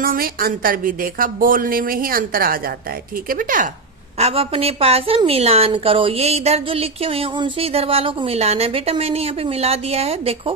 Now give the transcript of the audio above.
में अंतर भी देखा, बोलने में ही अंतर आ जाता है। ठीक है बेटा, अब अपने पास है मिलान करो। ये इधर जो लिखे हुए हैं उनसे इधर वालों को मिलाना है बेटा। मैंने यहाँ पे मिला दिया है, देखो।